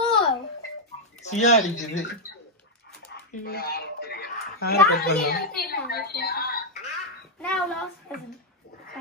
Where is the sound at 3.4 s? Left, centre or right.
Left.